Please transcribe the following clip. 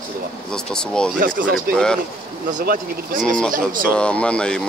Застосували до них Я сказал, что я не ВРПР. буду называть и не буду Ну, до мене і